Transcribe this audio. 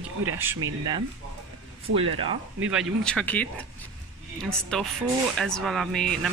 Üres minden. Fullra. Mi vagyunk csak itt. Ez tofu, ez valami, nem.